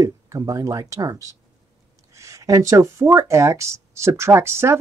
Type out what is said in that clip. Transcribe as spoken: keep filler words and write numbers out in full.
Combine like terms. And so four x subtract seven.